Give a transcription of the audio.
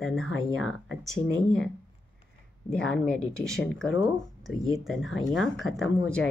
तन्हाइयाँ अच्छी नहीं है। ध्यान मेडिटेशन करो तो ये तन्हाइयाँ ख़त्म हो जाए।